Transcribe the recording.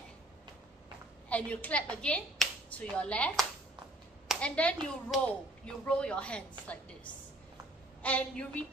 And you clap again to your left, and then you roll your hands like this. And you repeat.